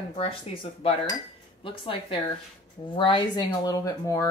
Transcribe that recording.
And brush these with butter. Looks like they're rising a little bit more.